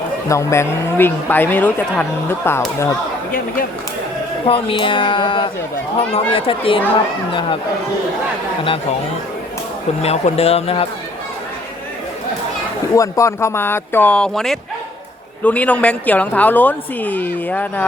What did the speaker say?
น้องแบงค์วิ่งไปไม่รู้จะทันหรือเปล่านะครับ ห้องเมีย ห้องน้องเมียชัดเจนครับนะครับ ทางด้านของ คุณแมวคนเดิมนะครับ พี่อ้วนป้อนเข้ามาจอหัวเน็ต ลูกนี้น้องแบงค์เกี่ยวหลังเท้าล้นเสียนะ